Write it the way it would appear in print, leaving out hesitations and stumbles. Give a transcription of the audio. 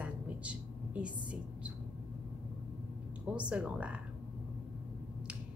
Sandwich. Et c'est tout. Au secondaire.